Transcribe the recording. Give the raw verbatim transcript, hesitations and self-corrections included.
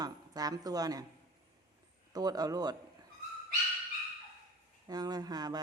สามตัวเนี่ย โตดเอาโลด อย่างละห้าบาท